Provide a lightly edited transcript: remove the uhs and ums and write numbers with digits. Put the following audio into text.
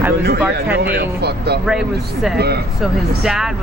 I was bartending. Ray was sick, so his dad